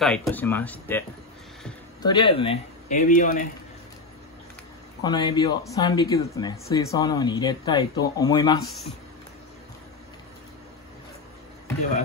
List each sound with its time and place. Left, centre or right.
0.0 s speech: centre
2.0 s speech: centre
5.0 s speech: centre